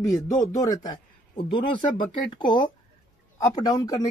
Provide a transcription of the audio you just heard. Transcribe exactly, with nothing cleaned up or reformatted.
भी है, दो दो रहता है, वो दोनों से बकेट को अप डाउन करने।